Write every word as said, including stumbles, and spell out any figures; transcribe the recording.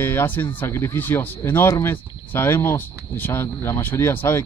Hacen sacrificios enormes, sabemos, ya la mayoría sabe.